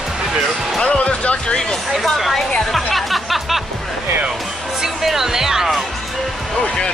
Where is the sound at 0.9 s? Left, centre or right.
Left.